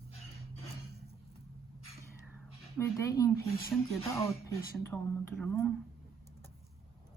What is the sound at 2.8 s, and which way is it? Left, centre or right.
Speech, centre.